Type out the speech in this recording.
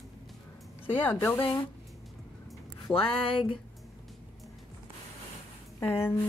So yeah, building, flag, and